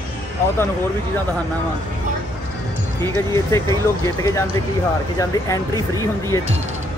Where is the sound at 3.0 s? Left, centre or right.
Centre.